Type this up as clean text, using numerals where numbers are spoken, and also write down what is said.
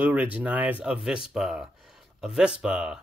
Blue Ridge Knives Avispa. Avispa.